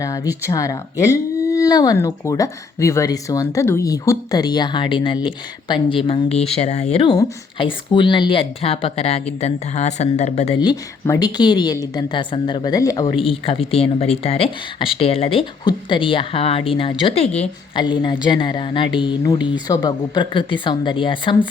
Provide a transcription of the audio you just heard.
ವಿಚಾರ ಎಲ್ಲವನ್ನು ಕೂಡ ವಿವರಿಸುವಂಥದ್ದು ಈ ಹುತ್ತರಿಯ ಹಾಡಿನಲ್ಲಿ. ಪಂಜೆ ಮಂಗೇಶರಾಯರು ಹೈಸ್ಕೂಲ್ನಲ್ಲಿ ಅಧ್ಯಾಪಕರಾಗಿದ್ದಂತಹ ಸಂದರ್ಭದಲ್ಲಿ, ಮಡಿಕೇರಿಯಲ್ಲಿದ್ದಂತಹ ಸಂದರ್ಭದಲ್ಲಿ ಅವರು ಈ ಕವಿತೆಯನ್ನು ಬರೀತಾರೆ. ಅಷ್ಟೇ ಅಲ್ಲದೆ ಹುತ್ತರಿಯ ಹಾಡಿನ ಜೊತೆಗೆ ಅಲ್ಲಿನ ಜನರ ನಡೆ ನುಡಿ, ಸೊಬಗು, ಪ್ರಕೃತಿ ಸೌಂದರ್ಯ,.